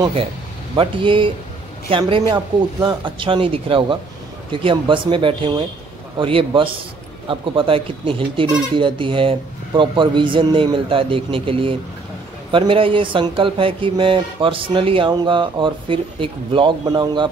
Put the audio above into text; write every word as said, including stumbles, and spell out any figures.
है, बट ये कैमरे में आपको उतना अच्छा नहीं दिख रहा होगा क्योंकि हम बस में बैठे हुए हैं और ये बस आपको पता है कितनी हिलती डुलती रहती है, प्रॉपर विज़न नहीं मिलता है देखने के लिए। पर मेरा ये संकल्प है कि मैं पर्सनली आऊँगा और फिर एक व्लॉग बनाऊँगा।